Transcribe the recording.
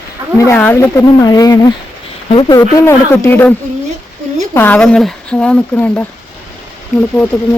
ഇന്ന് രാവിലെ തന്നെ മഴയാണ്. അത് പോത്തും അവിടെ കെട്ടിയിടും പാവങ്ങള്. അതാ നിക്കണണ്ട. നമ്മൾ പോത്തൊക്കെ.